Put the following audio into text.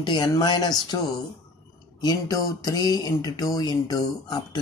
Into n minus 2 into 3 into 2 into up to.